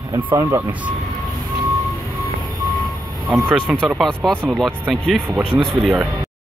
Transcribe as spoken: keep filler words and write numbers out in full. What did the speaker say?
And phone buttons. I'm Chris from Total Parts Plus, and I'd like to thank you for watching this video.